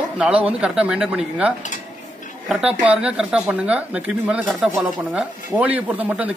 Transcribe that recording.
அந்த அளவு வந்து கரெக்டாக மெயின்டைன் பண்ணிக்கோங்க. கரெக்டாக பாருங்க, கரெக்டாக பண்ணுங்க. இந்த கிருமி மருந்து கரெக்டாக ஃபாலோ பண்ணுங்க. கோழியை பொறுத்த மட்டும் இந்த